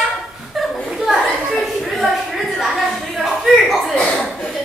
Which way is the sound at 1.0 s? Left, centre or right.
Centre.